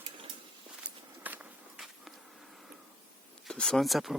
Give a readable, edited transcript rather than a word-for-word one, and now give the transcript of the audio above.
Тут сонце.